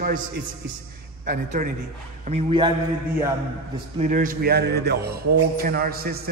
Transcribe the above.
It's an eternity. I mean, we added the splitters, we added the whole canard system.